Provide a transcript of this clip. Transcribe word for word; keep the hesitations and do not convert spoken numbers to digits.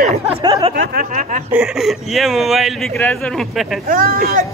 ये मोबाइल बिक रहा है सर, मोबाइल।